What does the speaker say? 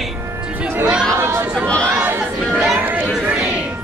To acknowledge the demise of the American dream.